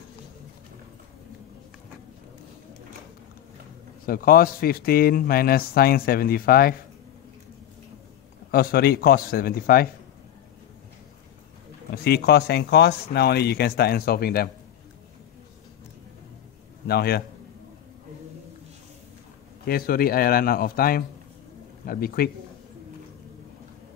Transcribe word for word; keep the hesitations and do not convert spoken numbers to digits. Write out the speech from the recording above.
So cos fifteen minus sine seventy-five. Oh, sorry, cos seventy-five. You see cos and cos, now only you can start and solving them. Down here. Okay, sorry I ran out of time. I'll be quick.